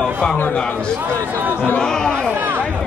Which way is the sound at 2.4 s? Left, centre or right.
Right.